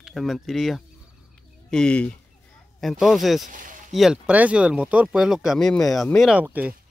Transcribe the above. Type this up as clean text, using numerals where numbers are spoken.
Les mentiría. Y entonces, y el precio del motor, pues lo que a mí me admira, porque